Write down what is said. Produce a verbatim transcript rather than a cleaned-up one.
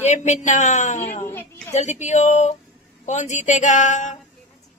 ये मिन्ना, जल्दी पियो, कौन जीतेगा?